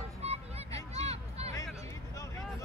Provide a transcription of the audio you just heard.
Enči, ide dole, ide dole.